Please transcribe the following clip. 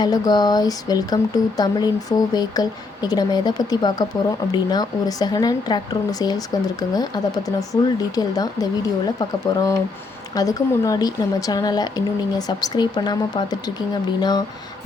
Hello guys, welcome to Tamil Info Vehicle. இன்றைக்கி நம்ம எதை பற்றி பார்க்க போகிறோம் அப்படின்னா, ஒரு second hand tractor ஒன்று சேல்ஸ்க்கு வந்திருக்குங்க. அதை பற்றின ஃபுல் டீட்டெயில் தான் இந்த வீடியோவில் பார்க்க போகிறோம். அதுக்கு முன்னாடி நம்ம சேனலை இன்னும் நீங்கள் சப்ஸ்கிரைப் பண்ணாமல் பார்த்துட்ருக்கீங்க அப்படின்னா